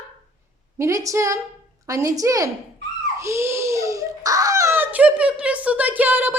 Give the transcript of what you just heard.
Miraç'ım, anneciğim. Hii, aa, köpüklü sudaki araba.